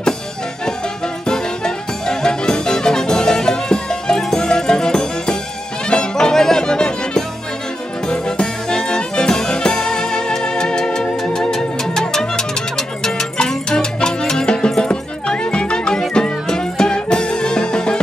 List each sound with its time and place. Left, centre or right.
1.2 s music: centre